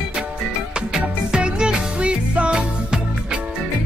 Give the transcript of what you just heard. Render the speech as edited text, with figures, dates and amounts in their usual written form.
Singing sweet songs.